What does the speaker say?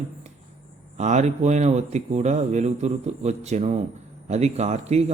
ఆరిపోయిన ఒత్తి కూడా వెలుతురు వచ్చెను. అది కార్తీక.